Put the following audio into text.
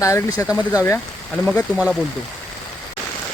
Directly शेतामध्ये जाऊया आणि मगच तुम्हाला बोलतो.